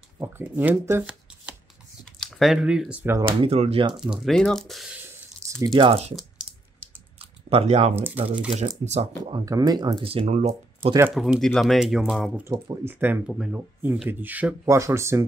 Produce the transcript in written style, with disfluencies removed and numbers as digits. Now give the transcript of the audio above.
Ok, niente. Fenrir, ispirato alla mitologia norrena. Se vi piace, parliamone, dato che piace un sacco anche a me, anche se non l'ho. Potrei approfondirla meglio, ma purtroppo il tempo me lo impedisce. Qua c'ho il